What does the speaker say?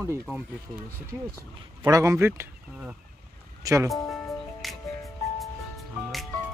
Complete হয়ে গেছে, ঠিক আছে, পড়া কমপ্লিট। হ্যাঁ। চলো। আমরা।